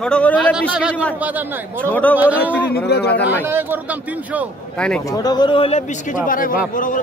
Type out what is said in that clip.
ছোট গরু হলে 20 কেজি বাজার নাই, ছোট গরু বাজার নাই। গরুর দাম 300। তাই নাকি? ছোট গরু হলে 20 কেজি বাড়ায়, বড় গরু।